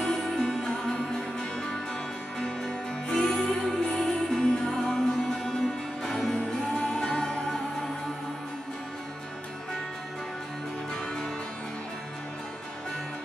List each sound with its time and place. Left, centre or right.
0.0 s music: centre
2.3 s music: centre
6.3 s music: centre